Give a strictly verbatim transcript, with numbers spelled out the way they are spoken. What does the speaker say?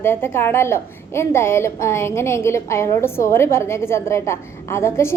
അദ്ദേഹത്തെ കാണാമല്ലോ. എന്തായാലും എങ്ങനെയെങ്കിലും അയാളോട് സോറി പറഞ്ഞേക്ക് ചന്ദ്രേട്ടാ. അതൊക്കെ.